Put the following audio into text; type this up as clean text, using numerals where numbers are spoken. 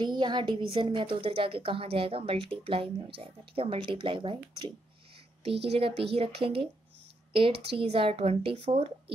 यहाँ डिवीज़न में है तो उधर जाके कहाँ जाएगा, मल्टीप्लाई में हो जाएगा, ठीक है, multiply by 3। P की जगह पी ही रखेंगे। 8 3 ज़ार 24।